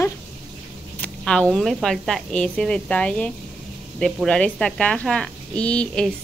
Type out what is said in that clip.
Aún me falta ese detalle, depurar esta caja y